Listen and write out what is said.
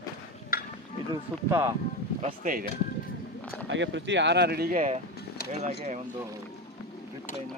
ಇದು ಸುತ್ತ ರಸ್ತೆ ಇದೆ. ಹಾಗೆ ಪ್ರತಿ 6-6 ಅಡಿಗೆ ಹೇಳಿದಾಗೆ ಒಂದು ಡ್ರಿಪ್ ಲೈನ್ನ.